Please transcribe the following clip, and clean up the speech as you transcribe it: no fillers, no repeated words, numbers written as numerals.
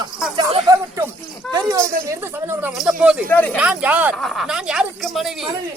போகட்டும். பெரியவர்கள் இருந்து சபையில வந்த போது நான் யார், நான் யாருக்கு மனைவி?